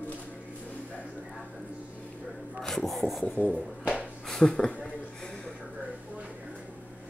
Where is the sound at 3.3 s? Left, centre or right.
Left.